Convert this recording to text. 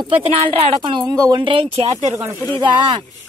34.5 அடக்கணும், உங்க ஒன்றையும் சேர்த்து இருக்கணும், புரியுதா?